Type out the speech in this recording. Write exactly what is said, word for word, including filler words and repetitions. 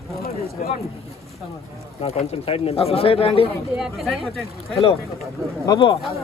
కొంచెం side. Side రండి. Hello బాబు.